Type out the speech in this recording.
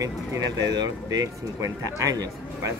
Tiene alrededor de 50 años. Para